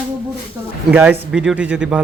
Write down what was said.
Guys, ভিডিওটি যদি ভালো।